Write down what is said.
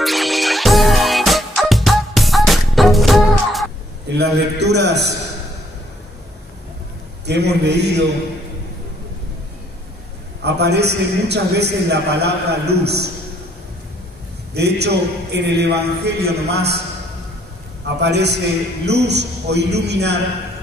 En las lecturas que hemos leído aparece muchas veces la palabra luz. De hecho, en el Evangelio nomás aparece luz o iluminar.